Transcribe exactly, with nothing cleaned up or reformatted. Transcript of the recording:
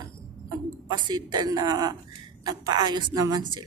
Nagpasitel na nagpaayos naman sila.